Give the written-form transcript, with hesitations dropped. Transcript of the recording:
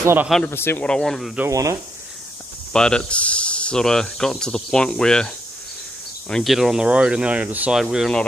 It's not 100% what I wanted to do on it, but it's sort of gotten to the point where I can get it on the road and then I can decide whether or not